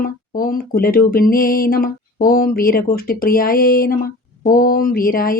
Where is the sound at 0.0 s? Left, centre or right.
Left.